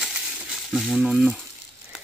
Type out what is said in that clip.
No.